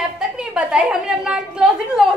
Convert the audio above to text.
अब तक नहीं बताई, हमने अपना क्लोजेट।